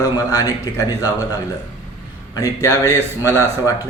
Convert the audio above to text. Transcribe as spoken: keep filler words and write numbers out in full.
मला अनेक ठिकाणी जावं लागलं आणि त्यावेळेस मला असं वाटलं.